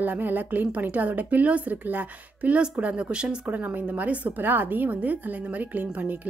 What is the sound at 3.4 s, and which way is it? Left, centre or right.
Speech, right.